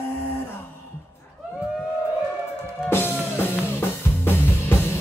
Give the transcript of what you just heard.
All.